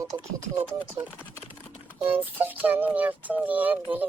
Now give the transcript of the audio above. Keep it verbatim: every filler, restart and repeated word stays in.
Ya da kötüledim ki? Yani sırf kendim yaptım diye böyle.